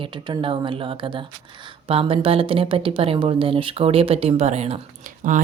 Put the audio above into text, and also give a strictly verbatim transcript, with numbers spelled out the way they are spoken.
കേട്ടിട്ടുണ്ടാവുമല്ലോ ആ കഥ. പാമ്പൻ പാലത്തിനെ പറ്റി പറയുമ്പോൾ ധനുഷ്കോടിയെ പറ്റിയും പറയണം.